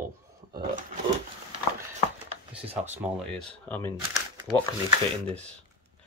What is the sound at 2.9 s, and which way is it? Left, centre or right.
Speech, centre.